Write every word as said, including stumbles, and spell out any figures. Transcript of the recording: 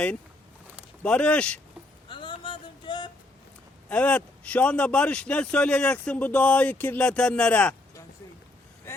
Barış. Alamadım çöp. Evet, şu anda Barış, ne söyleyeceksin bu doğayı kirletenlere?